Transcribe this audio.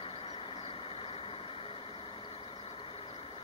(no speech)